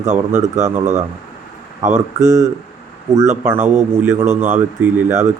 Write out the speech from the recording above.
കവർന്നെടുക്കുക എന്നുള്ളതാണ്. അവർക്ക് ഉള്ള പണമോ മൂല്യങ്ങളോ ഒന്നും ആ വ്യക്തിയിലില്ല. ആ വ്യക്തി.